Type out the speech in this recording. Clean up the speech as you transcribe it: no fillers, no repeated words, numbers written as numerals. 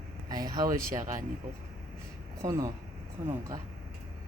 아니, 하월시아가 아니고 코노인가?